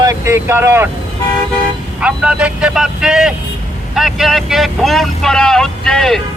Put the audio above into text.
একটি কারণ। আমরা দেখতে পাচ্ছি একে একে খুন করা হচ্ছে।